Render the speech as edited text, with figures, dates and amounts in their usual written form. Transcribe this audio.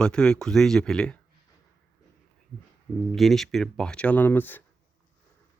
Batı ve kuzey cepheli geniş bir bahçe alanımız.